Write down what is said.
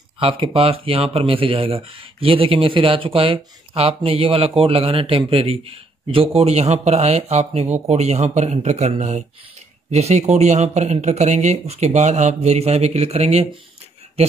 आपके पास यहाँ पर मैसेज आएगा। ये देखिए मैसेज आ चुका है। आपने ये वाला कोड लगाना है टेम्परेरी, जो कोड यहाँ पर आए आपने वो कोड यहाँ पर एंटर करना है। जैसे ही कोड यहाँ पर एंटर करेंगे उसके बाद आप वेरीफाई पे क्लिक करेंगे।